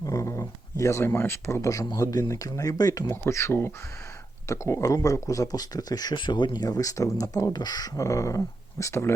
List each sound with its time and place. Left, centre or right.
0.0 s a sound: left
2.0 s speech: left
3.1 s speech: left
7.5 s speech: left
7.9 s speech: left